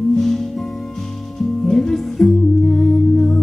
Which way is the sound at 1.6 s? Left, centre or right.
Centre.